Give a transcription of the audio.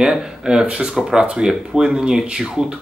Wszystko pracuje płynnie, cichutko.